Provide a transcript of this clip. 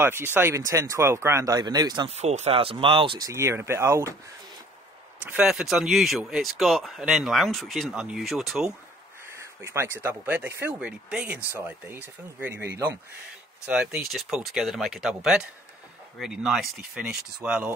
You're saving 10, 12 grand over new. It's done 4,000 miles. It's a year and a bit old. Fairford's unusual. It's got an end lounge, which isn't unusual at all, which makes a double bed. They feel really big inside these. They feel really, really long. So these just pull together to make a double bed. Really nicely finished as well.